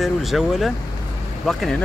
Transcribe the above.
والجولان باقيين هنا.